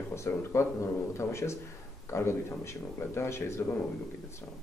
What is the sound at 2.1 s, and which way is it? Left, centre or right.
A man's voice, left.